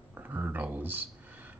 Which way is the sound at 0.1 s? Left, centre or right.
Right.